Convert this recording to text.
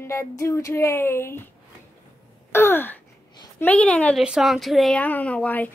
To do today. Ugh. Making another song today. I don't know why.